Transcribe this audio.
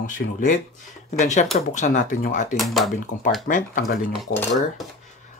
Sinulid. And then, syempre, buksan natin yung ating bobbin compartment. Tanggalin yung cover.